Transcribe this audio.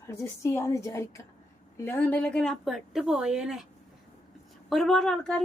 Adjust ചെയ്യാമെന്ന് വിചാരിക്കാം. ഇല്ലാന്നുണ്ടെങ്കിലൊക്കെ ഞാൻ പെട്ട് പോയേനെ. ഒരുപാട് ആൾക്കാർ.